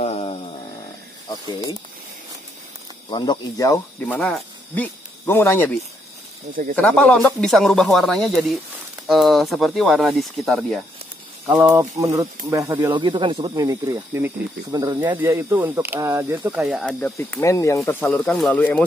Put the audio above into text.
Oke. Londok hijau, di mana Bi? Gue mau nanya Bi. Kenapa londok bisa ngerubah warnanya jadi seperti warna di sekitar dia? Kalau menurut bahasa biologi itu kan disebut mimikri ya. Mimikri. Sebenarnya dia itu untuk dia itu kayak ada pigmen yang tersalurkan melalui emosi.